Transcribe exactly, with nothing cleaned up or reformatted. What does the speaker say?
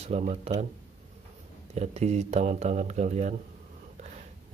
Keselamatan, hati-hati tangan-tangan kalian.